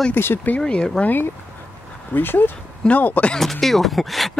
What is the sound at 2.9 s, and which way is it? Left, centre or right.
Speech, left.